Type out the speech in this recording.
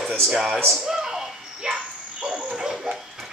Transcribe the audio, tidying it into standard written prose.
This, guys.